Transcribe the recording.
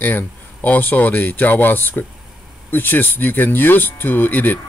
And also the JavaScript, which is you can use to edit.